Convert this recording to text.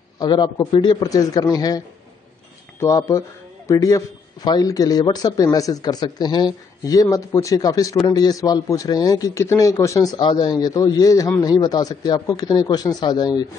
अगर आपको PDF purchase करनी है तो आप PDF file के लिए व्हाट्सएप पे मैसेज कर सकते हैं। ये मत पूछिए, काफ़ी स्टूडेंट ये सवाल पूछ रहे हैं कि कितने क्वेश्चंस आ जाएंगे, तो ये हम नहीं बता सकते आपको कितने क्वेश्चंस आ जाएंगे।